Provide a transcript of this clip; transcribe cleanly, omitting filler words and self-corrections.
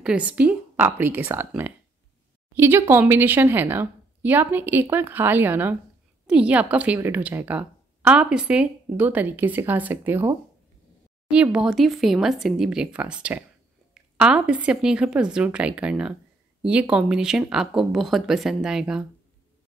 Crispy पापड़ी के साथ में। ये जो कॉम्बिनेशन है ना, ये आपने एक बार खा लिया ना तो ये आपका फेवरेट हो जाएगा। आप इसे दो तरीके से खा सकते हो। ये बहुत ही फेमस सिंधी ब्रेकफास्ट है। आप इसे अपने घर पर ज़रूर ट्राई करना। ये कॉम्बिनेशन आपको बहुत पसंद आएगा।